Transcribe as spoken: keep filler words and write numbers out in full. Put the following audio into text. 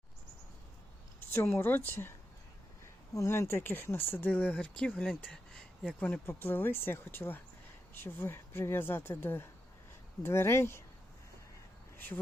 В цьому році, вон, гляньте, яких насадили огірків, гляньте, як вони поплелися. Я хотіла, щоб ви прив'язати до дверей, щоб ви.